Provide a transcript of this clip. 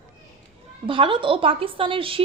ভারত ও পাকিস্তানের।